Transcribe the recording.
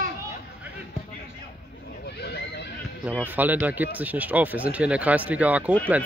Aber Vallendar gibt sich nicht auf. Wir sind hier in der Kreisliga A Koblenz.